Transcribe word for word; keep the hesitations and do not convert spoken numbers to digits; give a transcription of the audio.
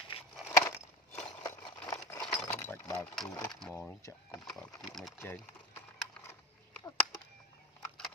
បាច់បើកគូទេថ្មចាក់គូបើកគូមិនចេញ។